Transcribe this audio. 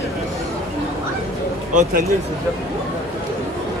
Oh, Tania, c'est bien.